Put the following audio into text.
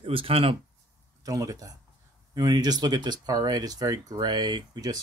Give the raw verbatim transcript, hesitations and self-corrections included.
It was kind of, don't look at that. When you just look at this part, right, it's very gray. We just